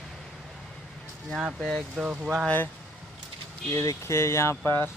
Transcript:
यहाँ पे एक दो हुआ है, ये देखिए यहाँ पर।